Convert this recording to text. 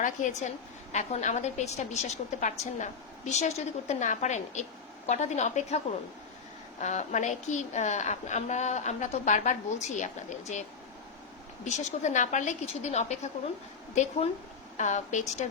খেয়েছেন, এখন আমাদের পেজটা বিশ্বাস করতে পারছেন না। বিশ্বাস যদি করতে না পারেন, এই কটা দিন অপেক্ষা করুন। মানে কি, আমরা তো বারবার বলছি আপনাদের যে বিশ্বাস করতে না পারলে কিছুদিন অপেক্ষা করুন, দেখুন পেজটার।